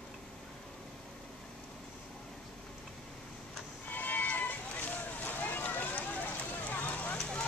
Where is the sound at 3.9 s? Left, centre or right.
Left.